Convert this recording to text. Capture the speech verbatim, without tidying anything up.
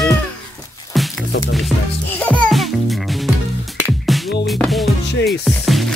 Let's open up this next one. Will we pull a chase?